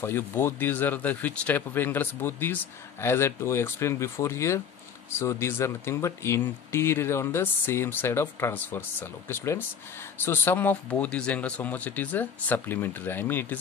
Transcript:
Both these are the which type of angles, both these, as I explained before here. So these are nothing but interior on the same side of transversal. Okay students, so sum of both these angles, how much it is a supplementary, I mean it is.